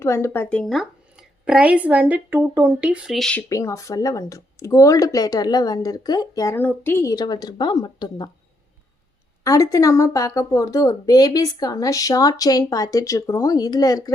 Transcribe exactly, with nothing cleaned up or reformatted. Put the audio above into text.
வந்து பார்த்திங்கன்னா ப்ரைஸ் வந்து two twenty free shipping ஆஃபரில் வந்துடும். கோல்டு பிளேட்டரில் வந்திருக்கு. இரநூத்தி இருபது ரூபாய் மட்டும்தான். அடுத்து நம்ம பார்க்க போகிறது ஒரு பேபிஸ்க்கான ஷார்ட் செயின் பார்த்துட்ருக்குறோம். இதில் இருக்கிற.